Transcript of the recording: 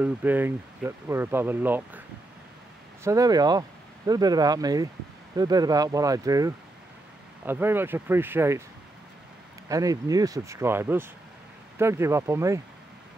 Being that we're above a lock. So there we are, a little bit about me, a little bit about what I do. I very much appreciate any new subscribers. Don't give up on me.